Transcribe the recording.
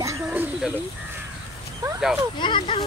चलो जाओ।